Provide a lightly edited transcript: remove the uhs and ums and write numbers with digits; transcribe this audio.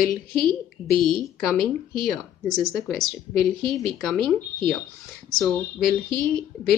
Will he be coming here? This is the question. Will he be coming here? So will he